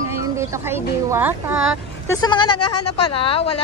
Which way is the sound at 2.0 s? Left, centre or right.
Centre.